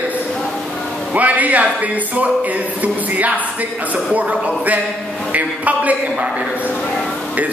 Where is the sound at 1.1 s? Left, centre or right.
Right.